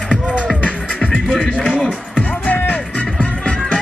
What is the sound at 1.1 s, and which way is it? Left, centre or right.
Music, left.